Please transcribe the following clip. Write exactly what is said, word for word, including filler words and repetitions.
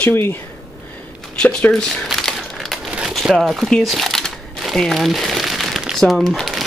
Chewy Chipsters uh, cookies and some.